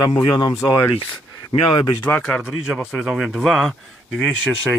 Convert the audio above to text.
Zamówioną z OLX. Miały być dwa kartridże, bo sobie zamówiłem dwa, 260.